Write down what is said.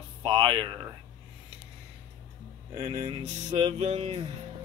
Fire. And then 7.